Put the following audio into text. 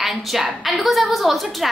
and chapped. And because I was also